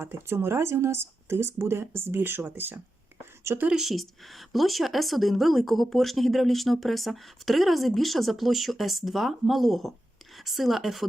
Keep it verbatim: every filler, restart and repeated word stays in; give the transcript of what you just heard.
В цьому разі у нас тиск буде збільшуватися. чотири шість. Площа С один великого поршня гідравлічного преса в три рази більша за площу С два малого. Сила F один.